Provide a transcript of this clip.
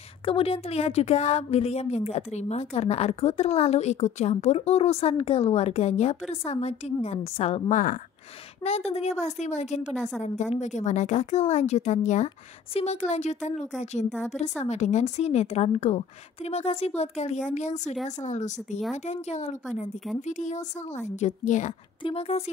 Kemudian terlihat juga William yang gak terima karena Argo terlalu ikut campur urusan keluarganya bersama dengan Salma. Nah, tentunya pasti makin penasaran kan bagaimanakah kelanjutannya? Simak kelanjutan Luka Cinta bersama dengan Sinetronku. Terima kasih buat kalian yang sudah selalu setia dan jangan lupa nantikan video selanjutnya. Terima kasih.